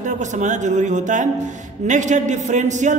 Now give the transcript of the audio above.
को समझना जरूरी होता है। नेक्स्ट है डिफरेंशियल।